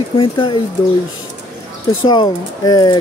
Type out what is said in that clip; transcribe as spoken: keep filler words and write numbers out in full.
Cinquenta e dois. Pessoal, é,